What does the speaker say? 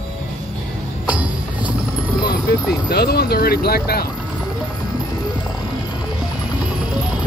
Come on, 50. The other one's already blacked out.